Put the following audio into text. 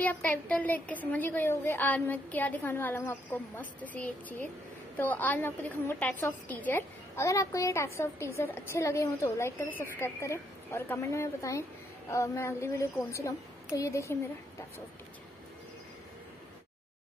आप टाइटल देख के समझ ही गए होंगे आज मैं क्या दिखाने वाला हूँ आपको, मस्त सी एक चीज़। तो आज मैं आपको दिखाऊंगा types of teaser. अगर आपको ये types of teaser अच्छे लगे हों तो लाइक करें, सब्सक्राइब करें और कमेंट में बताएं मैं अगली वीडियो कौन सी लाऊं। तो ये देखिए मेरा types of teaser.